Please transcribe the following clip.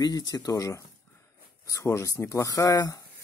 Видите, тоже схожесть неплохая.